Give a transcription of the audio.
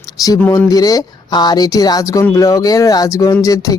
শিব মন্দিরে। আর এটি রাজগঞ্জ ব্লকের রাজগঞ্জের থেকে।